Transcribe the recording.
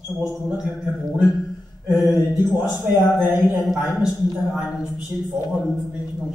Så vores kunder kan bruge det. Det kunne også være en eller anden regnemaskine, der kan regne nogle specielle forhold ud i forbindelse med nogle.